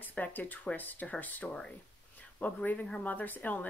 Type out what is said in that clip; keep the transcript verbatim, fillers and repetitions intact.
Unexpected twist to her story. While grieving her mother's illness,